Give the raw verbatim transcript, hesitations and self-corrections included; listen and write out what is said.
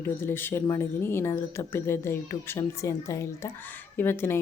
ವಿಡಿಯೋದಲ್ಲಿ ಶೇರ್ ಮಾಡಿದ್ದೀನಿ. ಏನಾದರೂ ತಪ್ಪಿದರೆ ದಯವಿಟ್ಟು ಕ್ಷಮಿಸಿ ಅಂತ ಹೇಳ್ತಾ ಇವತ್ತಿನ.